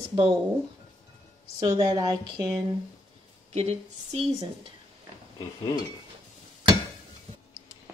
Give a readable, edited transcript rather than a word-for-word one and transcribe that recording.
Bowl so that I can get it seasoned.